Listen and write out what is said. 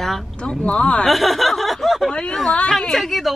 Don't lie. Why are you lying? 산책이.